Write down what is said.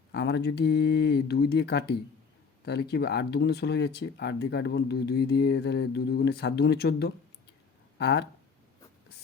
আমরা যদি 2 দিয়ে কাটি তাহলে কী হবে? 8 দুগুণে 16 হয়ে যাচ্ছে। 8 দিয়ে কাটবো 2, 2 দিয়ে, তাহলে 2 দুগুণে 7 দুগুণে 14 আর।